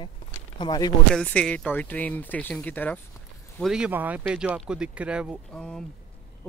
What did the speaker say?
हमारे होटल से toy train station की तरफ। वो देखिए वहाँ पे जो आपको दिख रहा है वो।